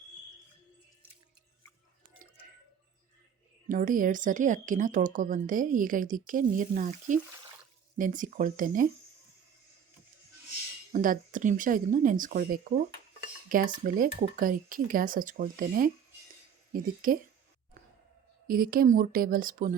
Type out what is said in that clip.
ನೋಡಿ, 2 ಸರಿ ಅಕ್ಕಿನ ತೊಳ್ಕೊಬಂದೆ. ಈಗ ಇದಕ್ಕೆ ನೀರನ್ನ ಹಾಕಿ ನೆನೆಸಿಕೊಳ್ತೇನೆ. ಒಂದು 10 ನಿಮಿಷ ಇದನ್ನು ನೆನೆಸ್ಕೊಳ್ಬೇಕು. ಗ್ಯಾಸ್ ಮೇಲೆ ಕುಕ್ಕರ್ ಇಕ್ಕಿ ಗ್ಯಾಸ್ ಹಚ್ಕೊಳ್ತೇನೆ. ಇದಕ್ಕೆ 3 ಟೇಬಲ್ ಸ್ಪೂನ್.